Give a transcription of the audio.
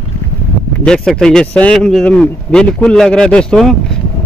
देख सकते हैं ये सेम एकदम बिल्कुल लग रहा है दोस्तों।